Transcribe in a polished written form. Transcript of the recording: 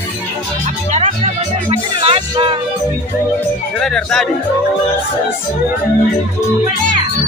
Sudah dari tadi.